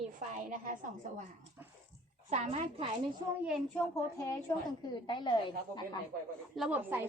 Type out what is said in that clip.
ไฟนะคะส่องสว่าง สามารถขายในช่วงเย็นช่วงโพเพช่วงกลางคืนได้เลยนะคะ ระบบสาย